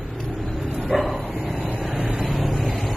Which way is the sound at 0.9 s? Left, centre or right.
Centre.